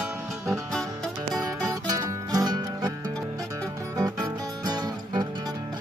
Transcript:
(no speech)